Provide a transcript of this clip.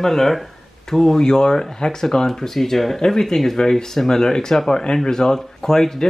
Similar to your hexagon procedure. Everything is very similar except our end result quite different.